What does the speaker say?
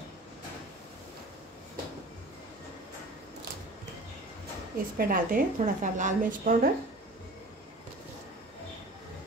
इस पे डालते हैं थोड़ा सा लाल मिर्च पाउडर।